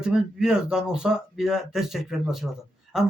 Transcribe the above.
Birazdan olsa bize destek vermesi lazım. Hem